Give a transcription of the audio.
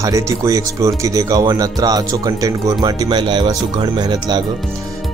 हारेती कोई एक्सप्लोर कीदे का one अतरा आचो content Gormati माई लायवासु घण मेहनत लाग।